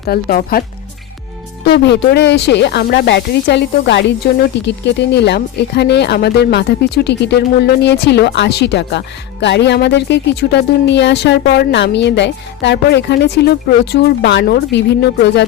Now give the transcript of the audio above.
তফাৎ। তো ভেতরে এসে আমরা ব্যাটারি চালিত গাড়ির জন্য টিকিট কেটে নিলাম। এখানে আমাদের মাথাপিছু টিকিটের মূল্য নিয়েছিল 80 টাকা। গাড়ি আমাদেরকে কিছুটা দূর নিয়ে আসার পর নামিয়ে দেয়। তারপর এখানে ছিল প্রচুর বানর, বিভিন্ন প্রজাতির।